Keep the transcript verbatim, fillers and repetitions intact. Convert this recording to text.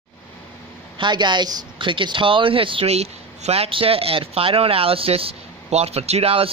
Hi guys, quickest haul in history, Fracture and Final Analysis, bought for two dollars.